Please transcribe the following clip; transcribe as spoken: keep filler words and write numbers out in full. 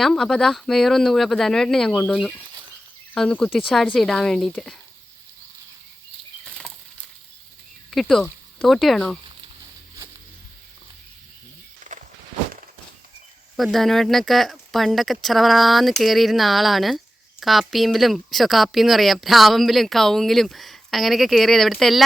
അപ്പോൾ അതാ വേറൊന്നും കൂടെ. അപ്പോൾ ധനുവേട്ടനെ ഞാൻ കൊണ്ടുവന്നു, അതൊന്ന് കുത്തിച്ചാടിച്ച് ഇടാൻ വേണ്ടിയിട്ട്. കിട്ടുമോ? തോട്ടി വേണോ? അപ്പോൾ ധനുവേട്ടനൊക്കെ പണ്ടൊക്കെ ചിറവറാന്ന് കയറിയിരുന്ന ആളാണ്. കാപ്പിയമ്പിലും, ശോ കാപ്പിന്ന് പറയാം, പ്ലാവമ്പിലും കവുങ്ങിലും അങ്ങനെയൊക്കെ കയറിയത്. ഇവിടുത്തെ എല്ലാ